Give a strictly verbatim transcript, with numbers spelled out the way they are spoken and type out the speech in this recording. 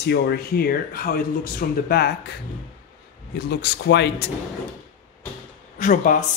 See over here how it looks from the back. It looks quite robust.